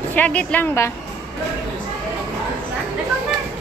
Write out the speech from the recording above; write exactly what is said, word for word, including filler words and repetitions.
Syagit lang ba?